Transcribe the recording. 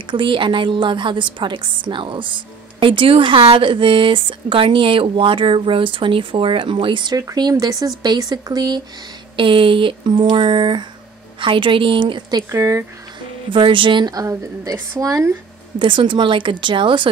And I love how this product smells. I do have this Garnier Waterrose 24 Moisture Cream. This is basically a more hydrating, thicker version of this one. This one's more like a gel, so